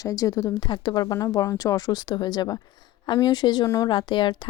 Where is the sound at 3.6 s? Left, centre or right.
Left.